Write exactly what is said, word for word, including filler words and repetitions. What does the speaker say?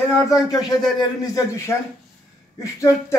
Kenardan köşeden elimize düşen üç dört.